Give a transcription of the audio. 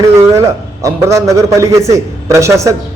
दौऱ्याला अंबरनाथ नगरपालिकेचे प्रशासक.